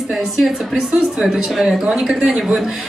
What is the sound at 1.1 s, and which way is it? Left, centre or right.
A woman's voice, centre.